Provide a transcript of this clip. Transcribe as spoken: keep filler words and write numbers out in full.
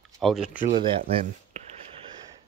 I'll just drill it out then.